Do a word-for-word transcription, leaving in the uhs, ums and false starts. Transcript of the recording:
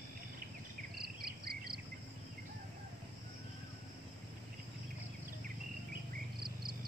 (no speech)